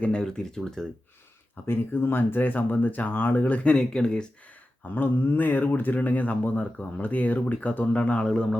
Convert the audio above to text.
എന്നെ അവർ തിരിച്ചു വിളിച്ചത്. അപ്പോൾ എനിക്കിത് മനസ്സിലായ സംഭവം എന്താ വെച്ചാൽ ആളുകൾ ഇങ്ങനെയൊക്കെയാണ് കേസ്. നമ്മളൊന്ന് ഏറ് പിടിച്ചിട്ടുണ്ടെങ്കിൽ സംഭവം നടക്കും. നമ്മളത് ഏറ് പിടിക്കാത്തതുകൊണ്ടാണ് ആളുകൾ നമ്മളെ.